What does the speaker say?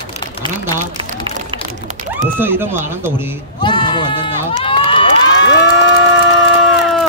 안 한다. 보스 이러면 안 한다. 우리 소리 잡으면 안 된다.